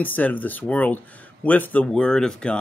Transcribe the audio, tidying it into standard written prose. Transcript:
Mindset of this world with the Word of God.